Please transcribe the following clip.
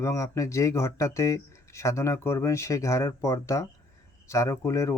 এবং আপনি যেই ঘরটাতে সাধনা করবেন সেই ঘরের পর্দা চারকোলের।